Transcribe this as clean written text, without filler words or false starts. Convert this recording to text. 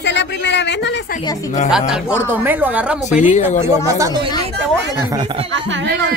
La primera vez no le salió así. Hasta el gordo Melo agarramos, venite, Sí, el gordo iba pasando, venite, vos.